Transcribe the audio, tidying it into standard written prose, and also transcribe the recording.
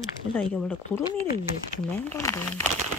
그래서 이게 원래 구름이를 위해서 구매한 건데.